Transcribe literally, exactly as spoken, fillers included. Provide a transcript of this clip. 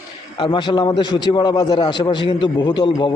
আর মাশাআল্লাহ আমাদের সূচিপাড়া বাজারের আশেপাশে কিন্তু বহুতল ভবন।